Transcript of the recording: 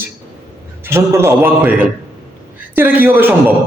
শাসনকর্তা অবাক হয়ে গেল যে এটা কীভাবে সম্ভব।